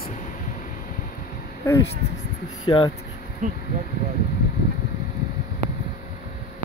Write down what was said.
Aeshti easti shatki.